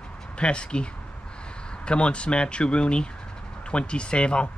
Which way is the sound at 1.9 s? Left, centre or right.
Left.